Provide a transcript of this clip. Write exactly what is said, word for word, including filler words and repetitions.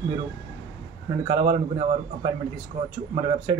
మీరు నన్ను కలవాలనుకునేవారు అపాయింట్మెంట్ తీసుకోవచ్చు. మన వెబ్సైట్.